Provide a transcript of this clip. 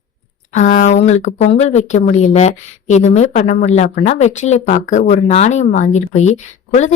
உங்களுக்கு பொங்கல் வைக்க முடியல, எதுவுமே பண்ண முடியல அப்படின்னா வெற்றிலை பாக்கு ஒரு நாணயம் வாங்கிட்டு போய் குலதெய்வ.